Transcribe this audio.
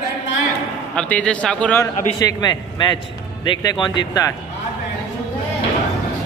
अब तेजस ठाकुर और अभिषेक में मैच, देखते हैं कौन जीतता है।